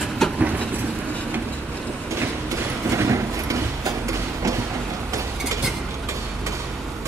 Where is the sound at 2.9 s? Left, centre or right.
Right.